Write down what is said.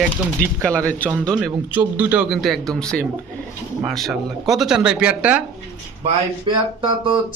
একদম ডিপ কালারের চন্দন এবং চোখ দুটাও কিন্তু একদম সেম, মাশাআল্লাহ। কত চান ভাই পেয়ারটা? ভাই পেয়ারটা তো।